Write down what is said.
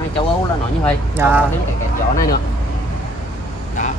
Châu Âu là nó như vậy. Dạ. Có thêm cái kẹt gió này nữa. Đó.